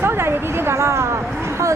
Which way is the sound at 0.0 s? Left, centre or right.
Right.